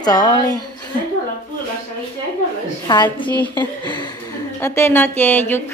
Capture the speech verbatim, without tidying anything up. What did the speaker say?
Gió đi. Hà chi. Ở tên nó chè.